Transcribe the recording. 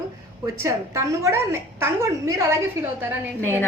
వచ్చారు. తను కూడా మీరు అలాగే ఫీల్ అవుతారా? నేను? నేను.